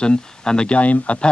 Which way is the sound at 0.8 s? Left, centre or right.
Left.